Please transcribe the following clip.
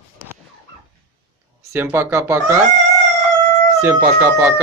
Всем пока-пока. Всем пока-пока.